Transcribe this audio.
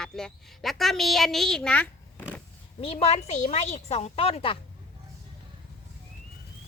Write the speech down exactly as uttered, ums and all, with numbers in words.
เลย แล้วก็มีอันนี้อีกนะ มีบอนสีมาอีกสองต้นจ้ะ